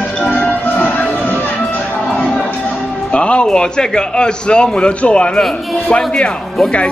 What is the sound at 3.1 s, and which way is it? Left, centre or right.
A man's voice, left.